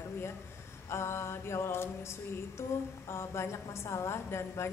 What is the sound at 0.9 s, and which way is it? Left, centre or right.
Music, left.